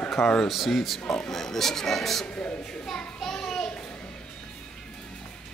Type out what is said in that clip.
Recaro seats. Oh man, this is nice.